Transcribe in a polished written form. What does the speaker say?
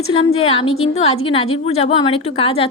ছিলাম যে আমি কিন্তু আজকে নাজিরপুর যাব, আমার একটু কাজ আছে।